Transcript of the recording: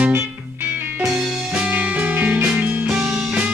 (no speech)